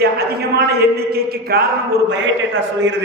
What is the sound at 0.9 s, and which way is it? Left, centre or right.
A man's voice, right.